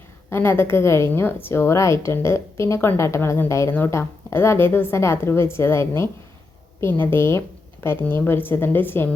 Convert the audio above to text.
അങ്ങനെ അതൊക്കെ കഴിഞ്ഞു, ചോറായിട്ടുണ്ട്. പിന്നെ കൊണ്ടാട്ടമുളക് ഉണ്ടായിരുന്നു കേട്ടോ. അത് തലേ ദിവസം രാത്രി പൊരിച്ചതായിരുന്നേ. പിന്നെ ദേ പരിഞ്ഞിയും പൊരിച്ചതുണ്ട്, ചെമ്മീൻ.